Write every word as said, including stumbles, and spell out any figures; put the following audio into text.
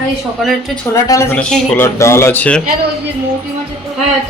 এই সকালে একটু ছোলা ডাল এখানে ছোলার ডাল আছে। হ্যাঁ।